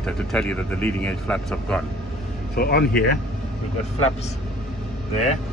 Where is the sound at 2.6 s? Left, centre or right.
Left.